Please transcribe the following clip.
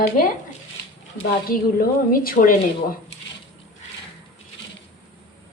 বাকিগুলো আমি ছড়ে নেব।